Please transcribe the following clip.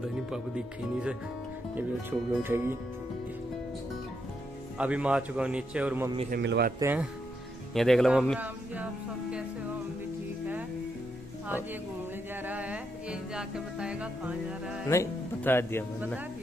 नहीं पापा दिखे नहीं से, ये भी छो के उठेगी। अभी मैं आ चुका हूँ नीचे और मम्मी से मिलवाते हैं। ये देख लो मम्मी। राम जी, आप सब कैसे हो? हम भी ठीक है। आज ये घूमने जा रहा है, ये जाके बताएगा कहाँ जा रहा है। नहीं बता दिया मैंने। बता।